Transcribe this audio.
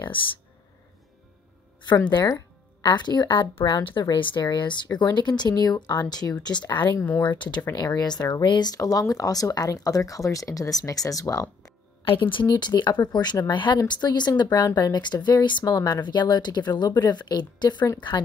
From there, after you add brown to the raised areas, you're going to continue on to just adding more to different areas that are raised, along with also adding other colors into this mix as well. I continued to the upper portion of my head. I'm still using the brown, but I mixed a very small amount of yellow to give it a little bit of a different kind